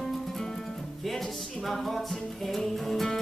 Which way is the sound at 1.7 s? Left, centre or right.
Centre.